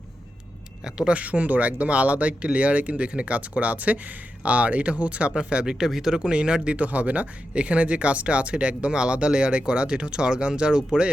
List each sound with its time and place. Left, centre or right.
0.9 s speech: centre
1.1 s speech: right
5.7 s speech: centre
6.1 s speech: right
6.8 s speech: right; by 11.1 s centre